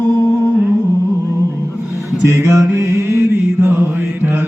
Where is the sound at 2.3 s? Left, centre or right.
Right.